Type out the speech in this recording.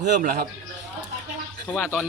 เพิ่มเหรอครับ เพราะว่าตอน